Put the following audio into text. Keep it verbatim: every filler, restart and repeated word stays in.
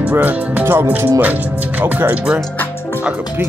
Bruh. You talking too much. Okay, bruh. I could peep.